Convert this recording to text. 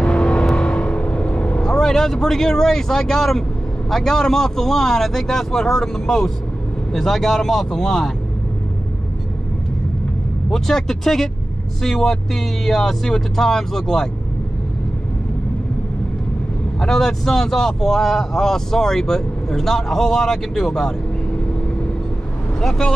All right, that was a pretty good race. I got him off the line. I think that's what hurt him the most, is I got him off the line. We'll check the ticket, see what the times look like. I know that sun's awful. Sorry, but there's not a whole lot I can do about it. So that felt